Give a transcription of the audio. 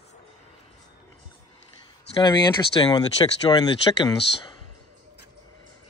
It's going to be interesting when the chicks join the chickens.